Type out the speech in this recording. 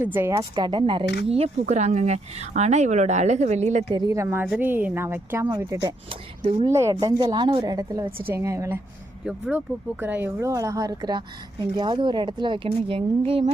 Jaya's garden நிறைய பூக்குறாங்கங்க. ஆனால் இவளோட அழகு வெளியில் தெரிகிற மாதிரி நான் வைக்காமல் விட்டுட்டேன். இது உள்ள இடைஞ்சலான ஒரு இடத்துல வச்சுட்டேங்க இவளை. எவ்வளோ பூ பூக்கிறா, எவ்வளோ அழகாக இருக்கிறா. எங்கேயாவது ஒரு இடத்துல வைக்கணும், எங்கேயுமே.